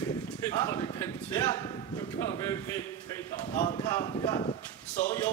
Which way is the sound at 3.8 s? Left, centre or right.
Centre.